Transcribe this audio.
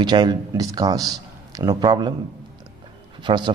Which I'll discuss, no problem. First of